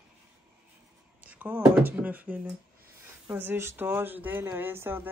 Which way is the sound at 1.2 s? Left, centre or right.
Centre.